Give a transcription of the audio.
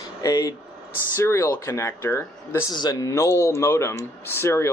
A serial connector. This is a null modem serial.